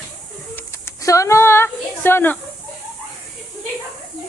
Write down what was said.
Sonu, Sonu.